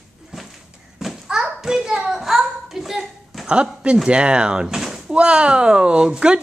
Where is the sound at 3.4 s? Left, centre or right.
Right.